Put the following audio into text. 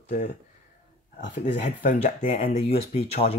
I think there's a headphone jack there and the USB charging.